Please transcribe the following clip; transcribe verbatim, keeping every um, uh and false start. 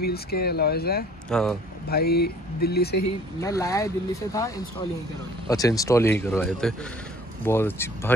Wheels के alloys हैं। हाँ। भाई दिल्ली से ही मैं लाया, दिल्ली से था, इंस्टॉल यहीं करवाया। अच्छा, इंस्टॉल यही करवाए थे। बहुत अच्छी भाई।